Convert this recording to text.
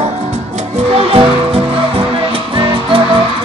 Soy orgullosamente colombiano.